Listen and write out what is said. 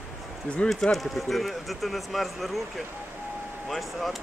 Візьми від цигарки прикури. Дитини змерзли руки. Маєш цигарку?